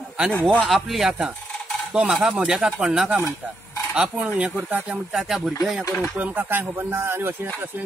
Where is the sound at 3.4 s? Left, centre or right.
Right.